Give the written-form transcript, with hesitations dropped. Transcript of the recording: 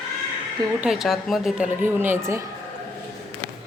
ते उठायच्या आतमध्ये त्याला घेऊन यायचं आहे.